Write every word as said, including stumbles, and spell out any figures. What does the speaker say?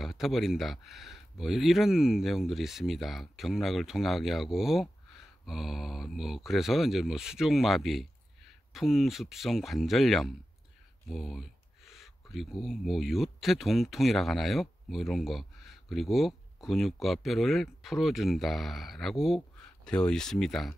흩어버린다. 뭐 이런 내용들이 있습니다. 경락을 통하게 하고, 어, 뭐 그래서 이제 뭐 수족마비, 풍습성 관절염, 뭐 그리고 뭐 요태동통이라고 하나요? 뭐 이런 거, 그리고 근육과 뼈를 풀어준다라고 되어 있습니다.